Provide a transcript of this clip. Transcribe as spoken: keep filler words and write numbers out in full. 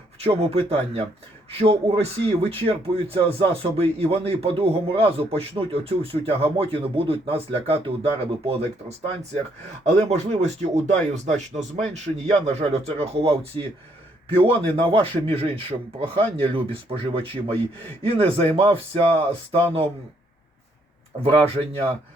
В чому питання? Що у Росії вичерпуються засоби, і вони по другому разу почнуть оцю всю тягомотину, будуть нас лякати ударами по електростанціях, але можливості ударів значно зменшені. Я, на жаль, оце рахував ці піони на ваше, між іншим, прохання, любі споживачі мої, і не займався станом враження.